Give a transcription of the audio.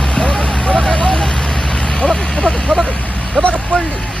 हे बघा, हे बघा, हे बघा, पडली.